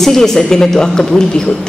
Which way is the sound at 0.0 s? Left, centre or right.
Centre.